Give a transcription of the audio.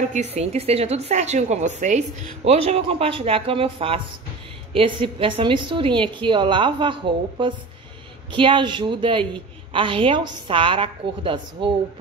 Que sim, que esteja tudo certinho com vocês. Hoje eu vou compartilhar como eu faço essa misturinha aqui, ó, lava-roupas, que ajuda aí a realçar a cor das roupas.